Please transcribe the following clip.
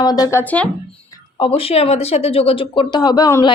আমাদের কাছে অবশ্যই আমাদের সাথে যোগাযোগ করতে হবে অনলাইন।